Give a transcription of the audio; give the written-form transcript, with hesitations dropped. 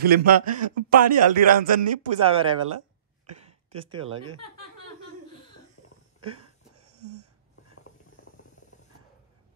फिल्ममा पानी हालिदिइरहन्छन् नि पूजा गरे बेला, त्यस्तै होला कि।